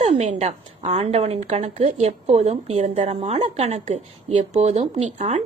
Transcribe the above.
வேண்டாம். ஆண்டவனின் கணக்கு எப்போதும் நிரந்தரமான கணக்கு. எப்போதும் நீ.